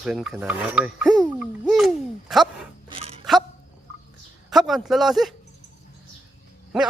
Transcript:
เพลินขนาดนักเลย ครับ ครับ ครับก่อนรอๆสิ ไม่